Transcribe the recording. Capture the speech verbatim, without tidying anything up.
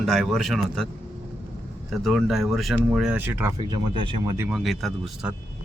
Diversion होतात. त्या दोन डायव्हर्शनमुळे अशी ट्रॅफिक जॅममध्ये असे मध्ये मग येतात, घुसतात.